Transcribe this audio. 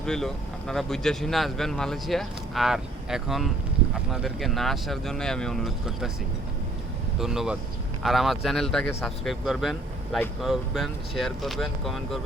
রইল, আপনারা বুঝা শুনে আসবেন মালয়েশিয়া। আর এখন আপনাদেরকে না আসার জন্যই আমি অনুরোধ করতেছি। ধন্যবাদ। আর আমার চ্যানেলটাকে সাবস্ক্রাইব করবেন, লাইক করবেন, শেয়ার করবেন, কমেন্ট করবেন।